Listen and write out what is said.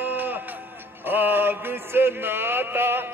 आग से नाता।